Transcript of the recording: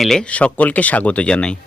সকলকে স্বাগত জানাই।